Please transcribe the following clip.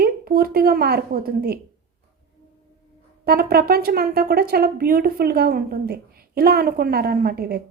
పూర్తిగా మారిపోతుంది. తన ప్రపంచం అంతా కూడా చాలా బ్యూటిఫుల్గా ఉంటుంది. ఇలా అనుకున్నారనమాట ఈ వ్యక్తి.